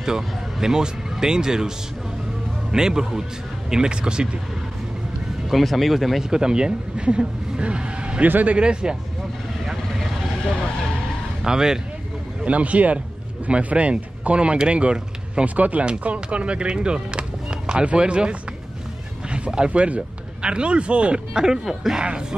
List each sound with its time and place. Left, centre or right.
0.0 s speech: centre
2.7 s a man's voice: centre
5.5 s speech: centre
6.3 s speech: centre
8.3 s speech: right
8.5 s speech: right
11.4 s a man's voice: centre
12.4 s speech: right
19.3 s speech: right